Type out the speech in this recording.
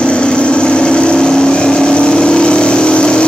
(no speech)